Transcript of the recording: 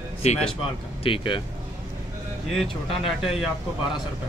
ठीक है। Smash ball का। ठीक है। ये छोटा नेट है, ये आपको 1200 रुपये।